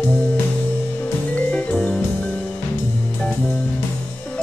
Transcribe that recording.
(no speech)